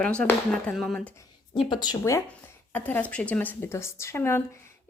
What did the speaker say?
Brązowych na ten moment nie potrzebuję. A teraz przejdziemy sobie do strzemion.